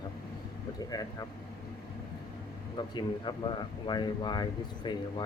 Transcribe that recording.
ครับกดที่ Add ครับ ก็พิมพ์ครับว่า YY display.